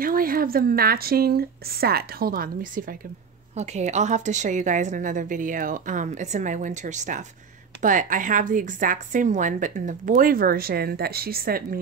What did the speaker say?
Now I have the matching set. Hold on, let me see if I can. Okay, I'll have to show you guys in another video. It's in my winter stuff. But I have the exact same one, but in the boy version that she sent me.